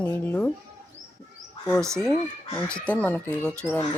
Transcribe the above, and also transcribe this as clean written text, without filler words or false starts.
నీళ్ళు పోసి ఉంచితే మనకి ఇగో చూడండి.